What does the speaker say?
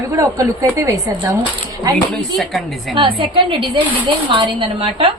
అవి కూడా ఒక్క లుక్ అయితే వేసేద్దాము. And దీంట్లో second design. Second design మారిందనమాట.